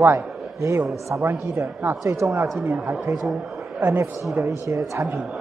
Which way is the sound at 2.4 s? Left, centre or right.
Right.